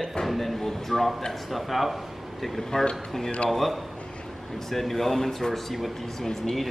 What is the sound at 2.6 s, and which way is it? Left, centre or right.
A man's voice, centre.